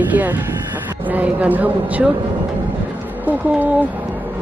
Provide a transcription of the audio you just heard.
Kia, đây gần hơn một chút. Hu hu.